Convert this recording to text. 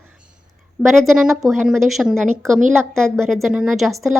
बऱ्याच जणांना पोह्यांमध्ये शेंगदाणे कमी लागतात, बऱ्याच जणांना जास्त.